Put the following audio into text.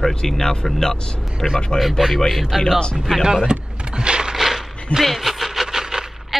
Protein now from nuts. Pretty much my own body weight in peanuts and peanut butter. This.